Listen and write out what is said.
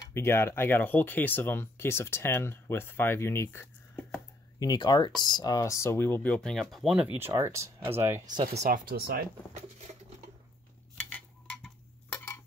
I got a whole case of them, case of 10 with 5 unique arts. So we will be opening up one of each art as I set this off to the side.